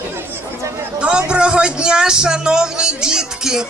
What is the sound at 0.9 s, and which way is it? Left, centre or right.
Speech, right.